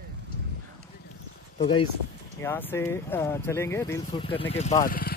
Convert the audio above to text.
तो गाइस यहाँ से चलेंगे रील शूट करने के बाद।